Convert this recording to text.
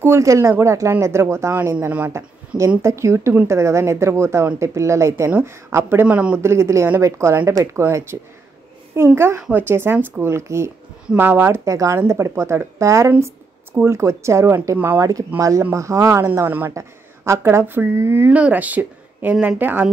స్కూల్కి వెళ్ళినా కూడా అట్లా నిద్రపోతా అనిందనమాట. ఎంత క్యూట్గా ఉంటుంది కదా నిద్రపోతూ ఉంటే పిల్లలైతేను. అప్పుడే మనం ముద్దులు గిద్దులు ఏమైనా పెట్టుకోవాలంటే పెట్టుకోవచ్చు. ఇంకా వచ్చేసాం స్కూల్కి. మా వాడు తెగ ఆనందపడిపోతాడు. పేరెంట్స్ స్కూల్కి వచ్చారు అంటే మా వాడికి మళ్ళీ మహా ఆనందం అనమాట. అక్కడ ఫుల్ రష్ ఏంటంటే.